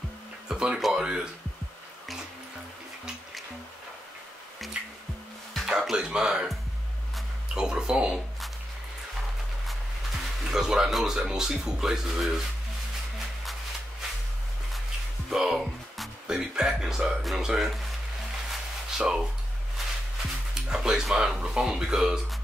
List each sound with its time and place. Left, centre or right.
0.5 s a sound: centre
0.7 s a sound: centre
1.0 s speech: centre
4.7 s music: centre
5.7 s speech: centre
7.5 s speech: centre
10.5 s speech: centre
15.2 s music: centre
17.2 s speech: centre
18.5 s a sound: centre
20.5 s speech: centre